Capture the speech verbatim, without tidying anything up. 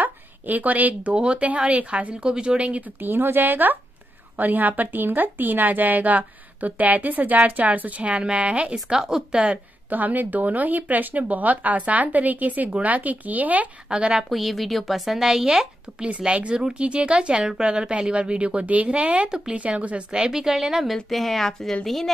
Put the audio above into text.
एक और एक दो होते हैं और एक हासिल को भी जोड़ेंगे तो तीन हो जाएगा और यहाँ पर तीन का तीन आ जाएगा। तो तैंतीस हजार चार सौ छियानवे आया है इसका उत्तर। तो हमने दोनों ही प्रश्न बहुत आसान तरीके से गुणा के किए हैं। अगर आपको ये वीडियो पसंद आई है तो प्लीज लाइक जरूर कीजिएगा। चैनल पर अगर पहली बार वीडियो को देख रहे हैं तो प्लीज चैनल को सब्सक्राइब भी कर लेना। मिलते हैं आपसे जल्दी ही।